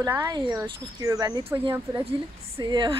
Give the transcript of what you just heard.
Là, et je trouve que nettoyer un peu la ville, c'est